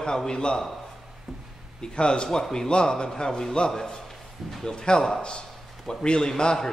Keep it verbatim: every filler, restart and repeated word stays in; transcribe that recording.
How we love, because what we love and how we love it will tell us what really matters.